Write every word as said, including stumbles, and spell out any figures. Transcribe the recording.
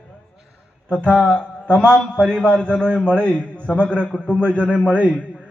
તથા તમામ પરિવારજનોએ મળી, સમગ્ર કુટુંબજનોએ મળી.